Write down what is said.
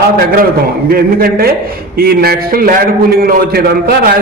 దగ్గర అవుతాం. ఎందుకంటే ఈ next land pooling లో వచ్చేదంతా.